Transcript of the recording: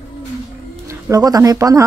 Lawv koj tau hneb pob ntag.